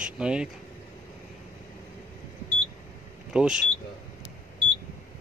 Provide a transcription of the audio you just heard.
Naik. Terus.